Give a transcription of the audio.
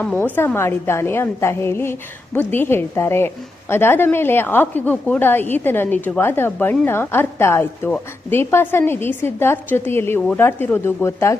ಮೋಸ ಮಾಡಿದ್ದಾನೆ ಅಂತ ಹೇಳಿ ಬುದ್ಧಿ ಹೇಳ್ತಾರೆ. ಅದಾದ ಮೇಲೆ ಆಕೆಗೂ ಕೂಡ ಈತನ ನಿಜವಾದ ಬಣ್ಣ ಅರ್ಥ ಆಯ್ತು. ದೀಪಾ ಸನ್ನಿಧಿ ಸಿದ್ಧಾರ್ಥ್ ಜೊತೆಯಲ್ಲಿ ಓಡಾಡ್ತಿರೋದು ಗೊತ್ತಾಗಿ.